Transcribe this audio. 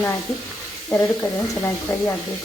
ಎರಡು ಕಡೆ ಚೆನ್ನಾಗಿ ಫ್ರೈ ಆಗಬೇಕು.